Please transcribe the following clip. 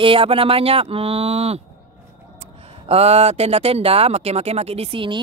Apa namanya? Tenda-tenda, make-make di sini.